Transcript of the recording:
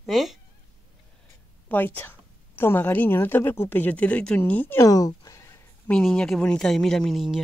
¿Eh? Pues ahí está. Toma, cariño, no te preocupes, yo te doy tu niño. Mi niña, qué bonita es, mira mi niña.